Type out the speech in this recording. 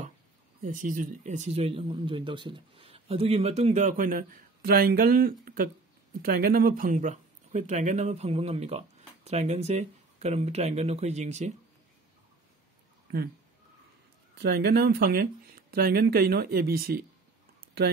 AC join ꯇꯧꯁꯤꯜꯂꯦ। ꯑꯗꯨꯒꯤ ꯃꯇꯨꯡꯗ ꯑꯩꯈꯣꯏꯅ ꯇ꯭ꯔꯥꯏꯡꯒꯜ ꯑꯃ ꯐꯪꯕ꯭ꯔꯥ? ꯑꯩꯈꯣꯏ ꯇ꯭ꯔꯥꯏꯡꯒꯜ ꯑꯃ ꯐꯪꯕ ꯉꯝꯃꯤꯀꯣ। ꯇ꯭ꯔꯥꯏꯡꯒꯜꯁꯦ ꯀꯔꯝꯕ ꯇ꯭ꯔꯥꯏꯡꯒꯜꯅꯣ ꯑꯩꯈꯣꯏ ꯌꯦꯡꯁꯤ। ꯇ꯭ꯔꯥꯏꯡꯒꯜ ꯑꯃ ꯐꯪꯉꯦ। ꯇ꯭ꯔꯥꯏꯡꯒꯜ ꯀꯩꯅꯣ? ABC।